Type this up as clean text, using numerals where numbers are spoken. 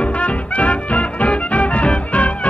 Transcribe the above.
(no speech)